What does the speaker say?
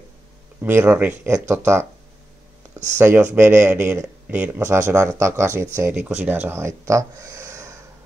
mirrori, että se jos menee, niin mä saan sen aina takaisin, että se ei niinku sinänsä haittaa.